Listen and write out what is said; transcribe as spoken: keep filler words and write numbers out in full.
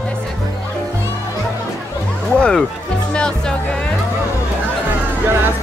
Whoa! It smells so good.